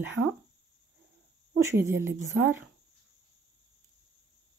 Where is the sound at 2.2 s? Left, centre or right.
Right.